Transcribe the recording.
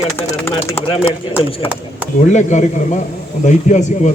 ಹೇಳ್ತಾ ನನ್ನ ಮಾತಿಗೆ ವಿರಾಮ ಹೇಳ್ತೀನಿ. ನಮಸ್ಕಾರ. ಒಂದು ಒಳ್ಳೆ ಕಾರ್ಯಕ್ರಮ, ಒಂದು ಐತಿಹಾಸಿಕವಾದ.